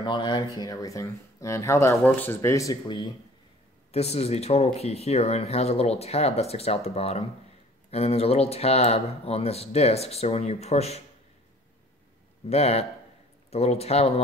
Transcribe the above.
Non-Ankey and everything. And how that works is basically, this is the total key here, and it has a little tab that sticks out the bottom. And then there's a little tab on this disc, so when you push that, the little tab on the